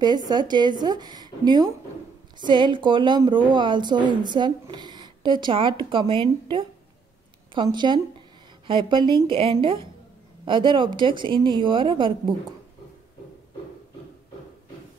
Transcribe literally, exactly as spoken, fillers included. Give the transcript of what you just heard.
Such as new cell, column, row. Also insert chart, comment, function, hyperlink and other objects in your workbook.